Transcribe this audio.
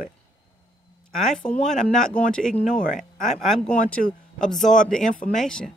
I, for one, I'm not going to ignore it. I'm going to absorb the information.